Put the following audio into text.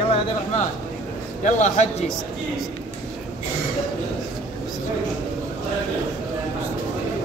يلا يا عبد الرحمن، يلا حجي.